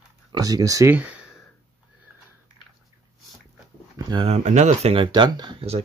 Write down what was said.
As you can see. Another thing I've done is I